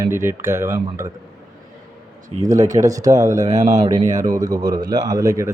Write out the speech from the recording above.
கேண்டிடேட்காக தான் பண்ணுறது. இதில் கிடச்சிட்டா அதில் வேணாம் அப்படின்னு யாரும் ஒதுக்க போகிறதில்ல. அதில்.